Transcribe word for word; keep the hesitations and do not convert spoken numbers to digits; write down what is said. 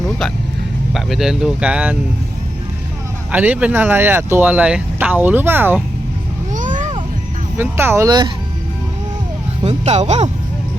นู้นก่อน ไปไปเดินดูกัน อันนี้เป็นอะไรอ่ะ ตัวอะไร เต่าหรือเปล่า เป็นเต่าเลย เหมือนเต่าเปล่า